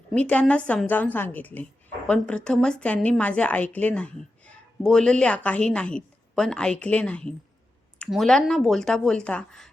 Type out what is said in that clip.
मी त्यांना समजावून सांगितले, पण प्रथमच त्यांनी माझे ऐकले नाही. बोलल्या काही नाहीत, पण ऐकले नाही. मुलांना बोलता बोलता.